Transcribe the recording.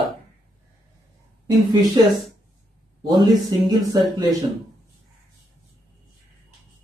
In fishes, only single circulation.